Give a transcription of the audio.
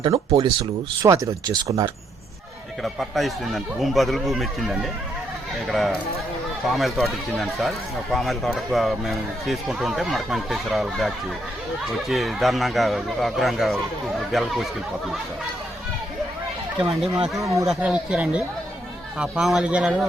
పోలీసులు స్వాధీనం చేసుకున్నారు. ఇక్కడ పట్టా ఇస్తుందండి, భూమి బదులు భూమి ఇచ్చిందండి. ఇక్కడ పామాయిల్ తోట ఇచ్చిందండి సార్. పామాయిల్ తోటకు మేము చేసుకుంటూ ఉంటే మడక వెంకటేశ్వరరావు బ్యాచ్ వచ్చి ధర్నాగా అగ్రంగా బెల్ల కోసుకెళ్ళిపోతున్నారు సార్. ఇచ్చామండి, మాకు 3 ఎకరాలు ఇచ్చారండి. ఆ పామాయిల్ గెలలు.